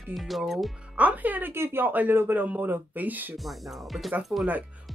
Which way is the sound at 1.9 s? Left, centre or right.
Right.